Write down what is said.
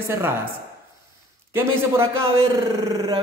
Cerradas. ¿Qué me dice por acá? A ver.